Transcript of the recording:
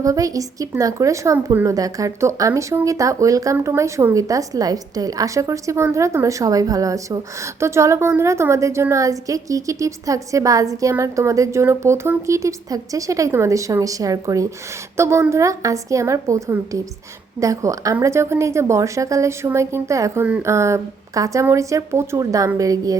ভাবে স্কিপ না করে সম্পূর্ণ দেখার। তো আমি Sangeeta, welcome to my Sangeeta's lifestyle. আশা করছি বন্ধুরা তোমরা সবাই ভালো আছো। তো চলো বন্ধুরা, তোমাদের জন্য আজকে কি কি টিপস থাকছে বা আজকে আমার তোমাদের জন্য প্রথম কি টিপস থাকছে সেটাই তোমাদের সঙ্গে শেয়ার করি। তো বন্ধুরা, আজকে আমার প্রথম টিপস দেখো, আমরা যখন এই যে বর্ষাকালের সময় কিন্তু এখন কাঁচামরিচের প্রচুর দাম বেড়ে গিয়েছে।